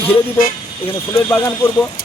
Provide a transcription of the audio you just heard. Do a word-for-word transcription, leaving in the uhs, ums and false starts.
ঘিরে দিব, এখানে ফুলের বাগান করব।